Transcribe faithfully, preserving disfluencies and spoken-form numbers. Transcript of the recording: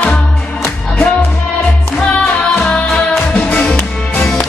Go ahead and smile.